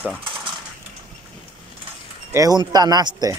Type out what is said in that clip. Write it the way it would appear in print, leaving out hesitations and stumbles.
Es un tanaste.